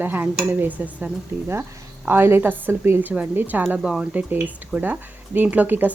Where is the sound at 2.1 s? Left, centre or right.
Right.